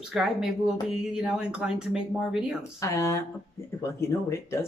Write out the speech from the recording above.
Subscribe. Maybe we'll be, you know, inclined to make more videos. Well, you know, it does.